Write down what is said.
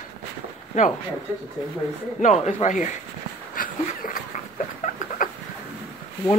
No. Pay attention to what he said. No, it's right here. One.